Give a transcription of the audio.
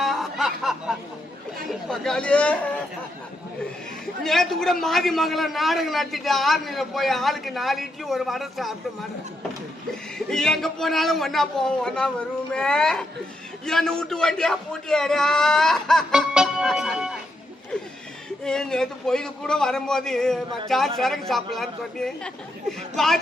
பங்காளியே, நேத்து கூட மாதி மங்களம் நாடகம் நடத்திட்டு ஆரணியில போய் ஆளுக்கு 4 இட்லி ஒரு வடை சாப்பிட்டு மாட்டேன். எங்க போனாலும் ஒன்னா போவோம் ஒன்னா வருவோமே. என்னை விட்டு வண்டியா பூட்டியாடா. நேத்து போயிது கூட வரும்போது மச்சான் சரக்கு சாப்பிடலான்னு சொல்லி.